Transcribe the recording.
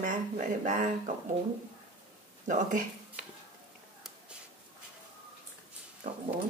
3, vậy thì 3 cộng 4. Rồi ok. Cộng 4.